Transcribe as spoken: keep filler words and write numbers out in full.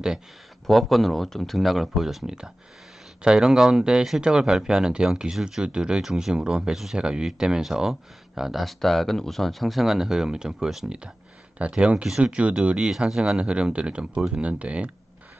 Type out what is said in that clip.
보합권으로 좀 등락을 보여줬습니다. 자, 이런 가운데 실적을 발표하는 대형 기술주들을 중심으로 매수세가 유입되면서 자, 나스닥은 우선 상승하는 흐름을 좀 보였습니다. 자, 대형 기술주들이 상승하는 흐름들을 좀 보여줬는데.